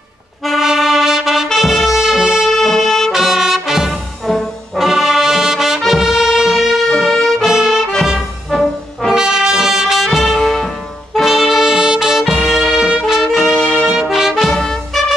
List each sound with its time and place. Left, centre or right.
0.5 s music: centre
2.5 s music: centre
3.1 s music: centre
4.7 s brass instrument: centre
5.9 s music: centre
6.9 s brass instrument: centre
7.4 s brass instrument: centre
8.5 s music: centre
9.1 s brass instrument: centre
10.4 s music: centre
13.6 s music: left
13.8 s brass instrument: centre
14.5 s trumpet: centre